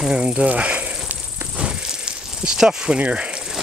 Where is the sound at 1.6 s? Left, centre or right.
Centre.